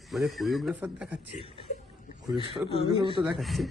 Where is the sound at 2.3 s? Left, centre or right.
Centre.